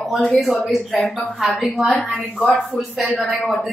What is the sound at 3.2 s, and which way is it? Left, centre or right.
Speech, centre.